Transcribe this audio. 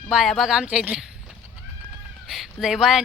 बाया बघा आमच्या इथल्या लय बाया.